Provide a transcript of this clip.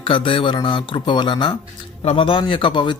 యొక్క దయ వలన, కృప వలన రమదాన్ యొక్క పవిత్ర